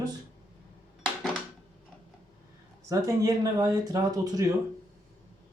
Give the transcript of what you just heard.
Zaten yerine gayet rahat oturuyor.